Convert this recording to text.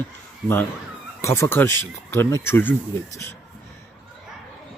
Kafa karışıklıklarına çözüm üretir.